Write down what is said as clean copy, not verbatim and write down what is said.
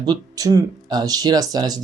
Bu tüm şehir hastanesi.